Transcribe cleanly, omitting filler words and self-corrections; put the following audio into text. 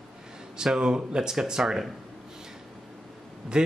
So let's get started.